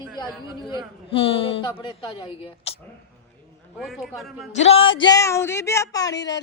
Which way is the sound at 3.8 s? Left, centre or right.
Centre.